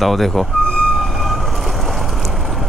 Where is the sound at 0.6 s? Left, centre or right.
Centre.